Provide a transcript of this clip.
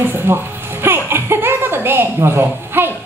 です。もう。はい。ということで、行きましょう。はい。